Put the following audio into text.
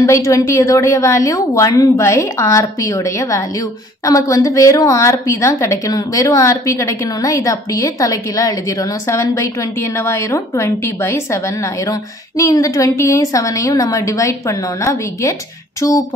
By 20 எதோடைய value? 1 by RP உடைய value. நமக்கு வந்து வெறும் ஆர்பி தான் கிடைக்கணும். வெறும் ஆர்பி கிடைக்கணும்னா இது அப்படியே தலைக்கீழ எழுதிடணும். 7 பை 20 என்னவாயிரும்? 20 பை 7 ஆயிரும். நீ இந்த 20ஐயும் 7ஐயும் நம்ம டிவைட் பண்ணோம்னா we get 2.